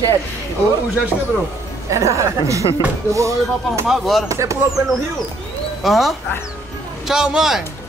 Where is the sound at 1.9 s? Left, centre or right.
Right.